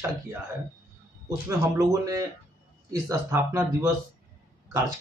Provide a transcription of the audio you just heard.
किया है, उसमें हम लोगों ने इस स्थापना दिवस।